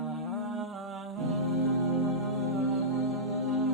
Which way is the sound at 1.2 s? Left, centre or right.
Centre.